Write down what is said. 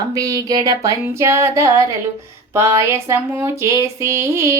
మీగడ పంచదారలు పాయసము చేసి.